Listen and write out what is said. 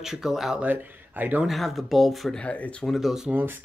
Electrical outlet. I don't have the bulb for it. It's one of those long